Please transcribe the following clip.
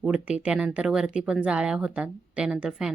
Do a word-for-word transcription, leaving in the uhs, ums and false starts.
उडते. त्यानंतर वरती पण जाळ्या होतात. त्यानंतर फॅन.